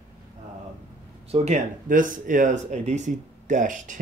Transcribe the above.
So again, this is a DC-10.